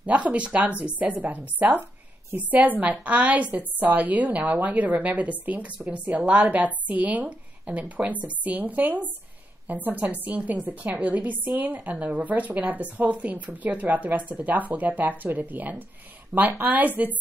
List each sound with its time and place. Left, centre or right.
0.0 s a woman's voice: right